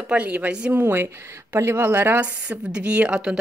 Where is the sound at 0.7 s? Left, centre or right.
Right.